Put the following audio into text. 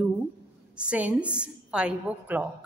Do since 5 o'clock.